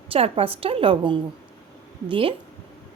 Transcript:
4-5টা লবঙ্গ দিয়ে।